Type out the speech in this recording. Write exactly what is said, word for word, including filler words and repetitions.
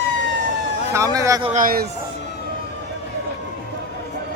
সামনে দেখো গাইস।